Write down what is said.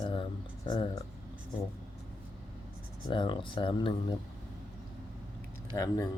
3 5 6 ล่างออก 31 นะครับ 31